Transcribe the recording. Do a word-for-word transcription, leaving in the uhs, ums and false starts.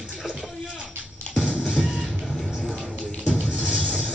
A T R awaiting orders.